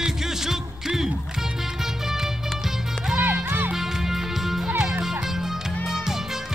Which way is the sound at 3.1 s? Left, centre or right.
Right.